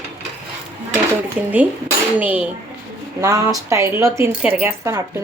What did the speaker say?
అయితే ఉడికింది. దీన్ని నా స్టైల్లో దీన్ని తిరిగేస్తాను అట్టు.